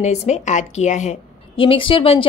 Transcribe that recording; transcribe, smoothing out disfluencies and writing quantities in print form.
इसमें ऐड किया है। ये मिक्सचर बन